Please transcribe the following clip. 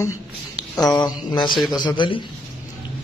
मैं सैयद असद अली।